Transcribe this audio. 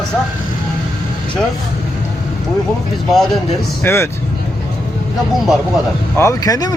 Çöz, uykuluk biz badem deriz. Evet. Bir de bumbar, bu kadar. Abi kendi mi?